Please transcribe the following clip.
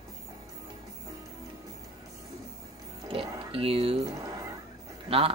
Get you. Not.